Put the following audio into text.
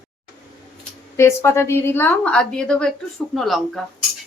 তেজপাতা দিয়ে দিলাম, আর দিয়ে দেবো একটু শুকনো লঙ্কা।